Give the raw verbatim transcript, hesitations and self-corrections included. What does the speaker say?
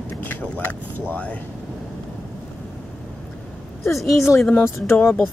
Kill that fly. This is easily the most adorable